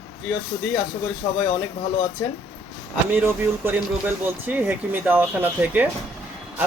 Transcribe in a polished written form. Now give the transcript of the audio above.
প্রিয় সুধী, আশা করি সবাই অনেক ভালো আছেন। আমি রবিউল করিম রুবেল বলছি হেকিমি দাওয়াখানা থেকে।